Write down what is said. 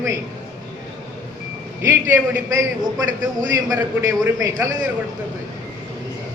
ஈட்டிய முடிப்பை ஒப்படைத்து ஊதியம் பெறக்கூடிய உரிமை கலைஞர் கொடுத்தது.